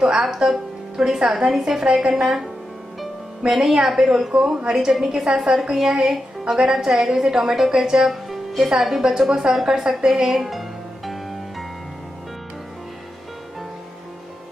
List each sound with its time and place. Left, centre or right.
0.0 s a woman's voice: centre